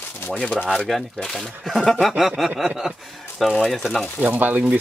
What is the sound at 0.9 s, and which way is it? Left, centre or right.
Speech, centre.